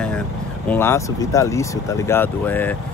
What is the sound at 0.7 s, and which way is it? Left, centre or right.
Speech, centre.